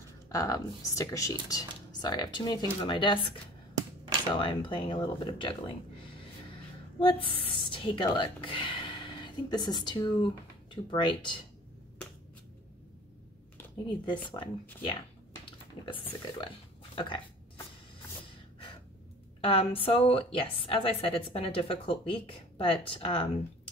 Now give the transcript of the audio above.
sticker sheet. Sorry, I have too many things on my desk, so I'm playing a little bit of juggling. Let's take a look. I think this is too bright. Maybe this one. Yeah, I think this is a good one. Okay. So yes, as I said, it's been a difficult week, but